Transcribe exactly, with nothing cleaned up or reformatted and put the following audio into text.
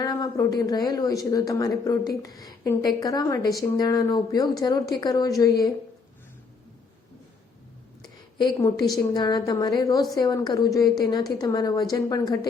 શિંગદાણામાં protein રહેલું હોય છે, તો તમારે પ્રોટીન ઇન્ટેક કરવા માટે શિંગદાણાનો ઉપયોગ જરૂરથી કરવો જોઈએ. એક મુઠ્ઠી શિંગદાણા તમારે રોજ સેવન કરવું જોઈએ, તેનાથી તમારું વજન પણ ઘટે.